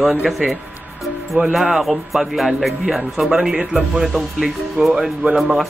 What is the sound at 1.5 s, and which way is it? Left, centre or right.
Speech, centre.